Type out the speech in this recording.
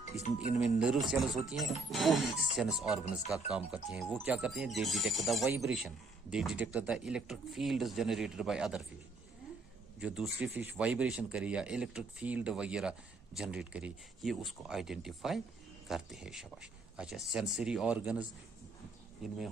इनमें nerve cells होती हैं, वो ही सेंस ऑर्गन्स का काम करती हैं। वो क्या करती हैं? They detect the vibration, they detect the electric fields generated by other fish। जो दूसरी फिश वाइब्रेशन करे या इलेक्ट्रिक फील्ड वगैरह जनरेट करे, ये उसको आइडेंटिफाई करते हैं। शाबाश। अच्छा, सेंसरी ऑर्गन्स इनमें।